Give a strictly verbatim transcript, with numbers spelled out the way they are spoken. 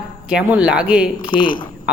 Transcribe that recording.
কেমন লাগে খেয়ে।